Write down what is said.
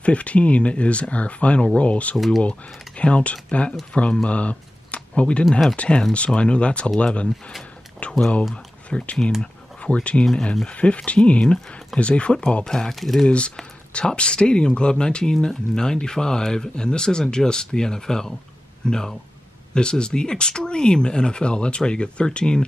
15 is our final roll, so we will count back from, well, we didn't have 10, so I know that's 11, 12, 13, 14, and 15 is a football pack. It is Topps Stadium Club 1995, and this isn't just the NFL. No, this is the Extreme NFL. That's right, you get 13